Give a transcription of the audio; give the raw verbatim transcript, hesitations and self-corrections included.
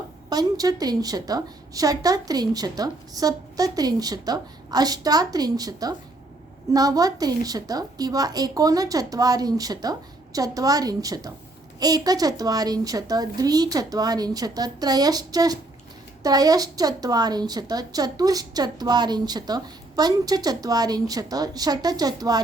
पञ्चत्रिंशत्, षट्त्रिंशत्, सप्तत्रिंशत्, अष्टात्रिंशत्, नवत्रिंशत् किंवा एकोनचत्वारिंशत्, चत्वारिंशत्, एकचत्वारिंशत्, द्विचत्वारिंशत्, त्रयश्च त्रयश्चत्वारिंशत्, चतुश्चत्वारिंशत्, पञ्चचत्वारिंशत्, षट्चत्वारिंशत्.